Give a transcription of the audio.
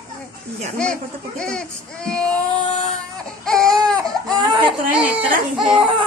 Ya, no me falta poquito. Nomás que truene atrás.